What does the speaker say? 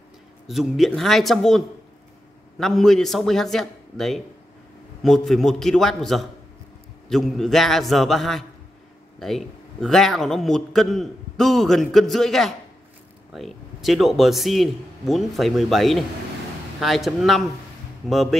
Dùng điện 200V, 50 đến 60 Hz. Đấy, 1,1 kW một giờ. Dùng ga R32. Đấy, ga của nó 1,4 cân, gần cân rưỡi ga. Đấy, chế độ bờ C này, 4,17 này, 2.5 MB.